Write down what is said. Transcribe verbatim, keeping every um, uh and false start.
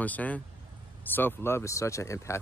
I'm saying? Self-love is such an impactful.